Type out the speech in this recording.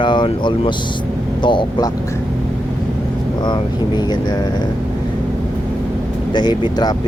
Around almost 2 o'clock, mga kaibigan, na the heavy traffic.